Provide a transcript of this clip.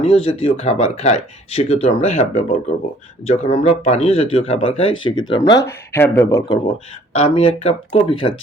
জাতীয় খাবার খাই, সেক্ষেত্রে আমরা হ্যাভ ব্যবহার করব। যখন আমরা পানীয় জাতীয় খাবার খাই, সেক্ষেত্রে আমরা হ্যাভ ব্যবহার করব। আমি এক কাপ কফি খাচ্ছি।